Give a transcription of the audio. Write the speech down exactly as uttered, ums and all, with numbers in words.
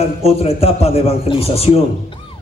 Otra etapa de evangelización.